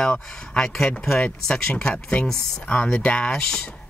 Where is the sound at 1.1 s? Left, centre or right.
Left.